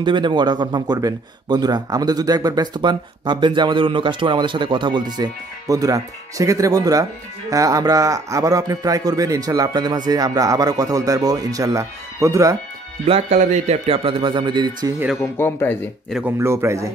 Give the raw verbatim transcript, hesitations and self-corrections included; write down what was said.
দেবেন এবং order confirm করবেন। বন্ধুরা, আমাদের যদি একবার ব্যস্ত পান, ভাববেন যে আমাদের অন্য কাস্টমার আমাদের সাথে কথা বলতেছে। বন্ধুরা, সেক্ষেত্রে বন্ধুরা আমরা আবারও আপনি ট্রাই করবেন, ইনশাল্লাহ আপনাদের মাঝে আমরা আবারও কথা বলতে পারবো ইনশাল্লাহ। বন্ধুরা, ব্ল্যাক কালারের এই ট্যাবটি আপনাদের মাঝে আমরা দিয়ে দিচ্ছি এরকম কম প্রাইজে, এরকম লো প্রাইজে।